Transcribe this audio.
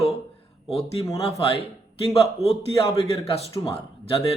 অতি মুনাফায় কিংবা অতি আবেগের কাস্টমার যাদের।